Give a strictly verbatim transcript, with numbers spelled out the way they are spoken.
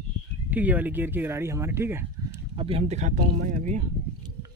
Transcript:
ठीक, ये वाली गियर की गिरारी हमारी, ठीक है। अभी हम दिखाता हूँ मैं अभी।